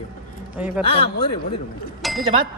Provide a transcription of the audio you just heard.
あ、よかった。ああ、戻るよ、戻るよ。姉ちゃん待っ。